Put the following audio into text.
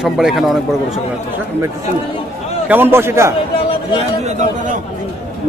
সোমবার এখানে অনেক বড় গরু ছাগল হাট বসে। আমরা একটু শুনি কেমন বয়স এটা?